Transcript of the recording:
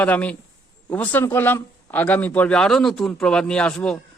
আমি উপস্থাপন করলাম। আগামী পর্বে আরও নতুন প্রবাদ নিয়ে আসব।